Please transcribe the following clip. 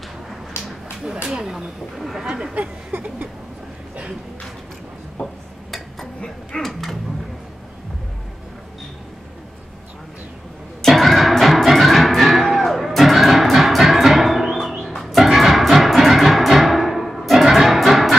Itu yang mama tuh.